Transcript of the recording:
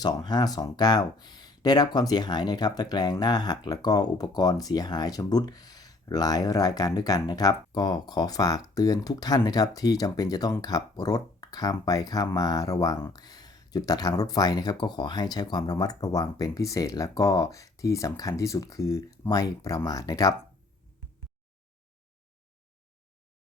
2529 ได้รับความเสียหายนะครับตะแกรงหน้าหักแล้วก็อุปกรณ์เสียหายชำรุด หลายรายการด้วยกันนะครับ ก็ขอฝากเตือนทุกท่านนะครับ ที่จำเป็นจะต้องขับรถข้ามไปข้ามมาระหว่าง จุดตัดทางรถไฟนะครับ ก็ขอให้ใช้ความระมัดระวังเป็นพิเศษ แล้วก็ที่สำคัญที่สุดคือไม่ประมาทนะครับ